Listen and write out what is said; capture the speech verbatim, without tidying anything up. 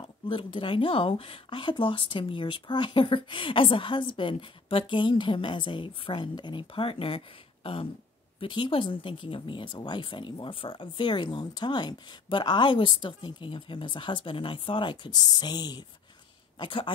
Little did I know, I had lost him years prior as a husband, but gained him as a friend and a partner. Um, but he wasn't thinking of me as a wife anymore for a very long time. But I was still thinking of him as a husband, and I thought I could save. I could, I